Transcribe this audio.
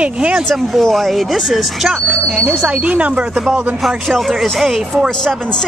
Big handsome boy. This is Chuck, and his ID number at the Baldwin Park Shelter is A476.